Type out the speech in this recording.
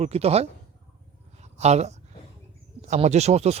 উপকৃত হয়। আর আমার যে সমস্ত